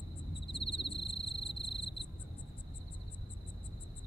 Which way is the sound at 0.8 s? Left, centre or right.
Left.